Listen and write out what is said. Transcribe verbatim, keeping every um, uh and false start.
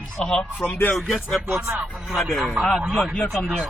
Uh-huh. From there, we get airport card. Uh, Ah, here, here from there.